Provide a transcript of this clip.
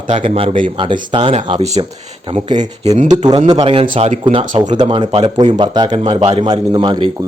ഭർത്താക്കന്മാരുടെയും അടിസ്ഥാന ആവശ്യം. നമുക്ക് എന്ത് തുറന്നു പറയാൻ സാധിക്കുന്ന സൗഹൃദമാണ് പലപ്പോഴും ഭർത്താക്കന്മാർ ഭാര്യമാരിൽ നിന്നും ആഗ്രഹിക്കുന്നത്.